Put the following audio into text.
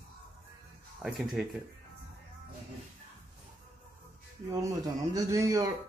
I can take it. You're almost done. I'm just doing your